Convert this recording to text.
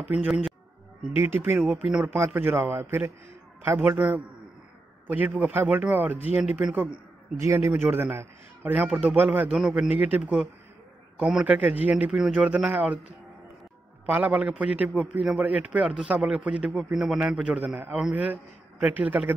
Pin जो DT pin वो pin number 5 पर जुड़ा हुआ है। फिर 5 वोल्ट में पॉजिटिव को 5 वोल्ट में और GND pin को GND में जोड़ देना है। और यहाँ पर दो बल्ब है, दोनों को निगेटिव को कॉमन करके GND pin में जोड़ देना है। और पहला बल्ब के पॉजिटिव को पिन नंबर 8 पे और दूसरा बल्ब के पॉजिटिव को पिन नंबर 9 पे जोड़ देना है। अब हम इसे प्रैक्टिकल करके।